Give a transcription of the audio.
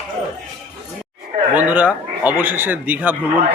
বন্ধুরা, অবশেষে দীঘা ভ্রমণ।